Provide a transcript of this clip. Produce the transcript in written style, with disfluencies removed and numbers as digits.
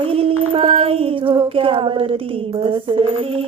बाई झोक्यावरती बसली.